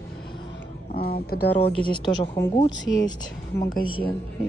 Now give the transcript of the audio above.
По дороге здесь тоже Home Goods есть, магазин.